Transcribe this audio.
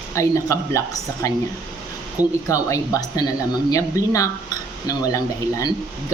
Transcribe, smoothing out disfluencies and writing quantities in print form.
Ay nakablock sa kanya. Kung ikaw ay basta na lamang niya blinock ng walang dahilan,